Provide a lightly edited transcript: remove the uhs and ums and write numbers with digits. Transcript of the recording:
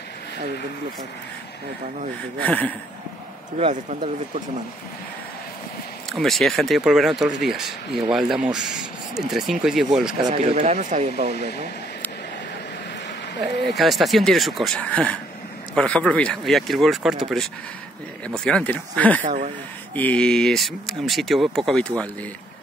Ah, 20.000 como para no desde claro. ¿Tú qué lo haces? ¿Cuántas veces por semana? Hombre, si hay gente, yo por el verano todos los días. Y igual damos entre 5 y 10 vuelos cada piloto. O sea, que el verano está bien para volver, ¿no? Cada estación tiene su cosa. Por ejemplo, mira, hoy aquí el vuelo es corto, pero es emocionante, ¿no? Sí, está bueno. Y es un sitio poco habitual de,